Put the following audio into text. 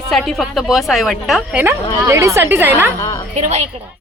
साठी फक्त बस आहे वाटतं, है ना? लेडीज साठीच आहे ना? फिरवा इकडं.